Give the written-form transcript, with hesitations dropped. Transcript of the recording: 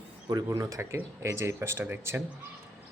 পরিপূর্ণ থাকে। এই যে এই পাশটা দেখছেন।